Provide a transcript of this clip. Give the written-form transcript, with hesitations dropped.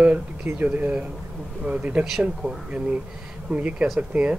की जो रिडक्शन को, यानी हम ये कह सकते हैं।